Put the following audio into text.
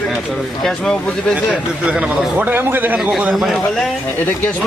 Cash memo বুঝে পেয়েছেন? ওটা মুখে দেখেন। এটা ক্যাশ।